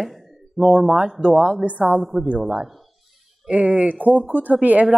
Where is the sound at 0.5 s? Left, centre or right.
Centre.